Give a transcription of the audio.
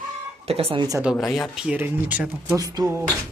Taka samica dobra, ja pierniczę po prostu.